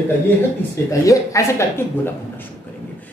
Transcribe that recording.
का ये है, तीसरे का ये, ऐसे करके गोला भरना शुरू करेंगे।